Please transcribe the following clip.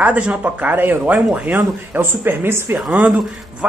Na tua cara, é herói morrendo, é o Superman se ferrando.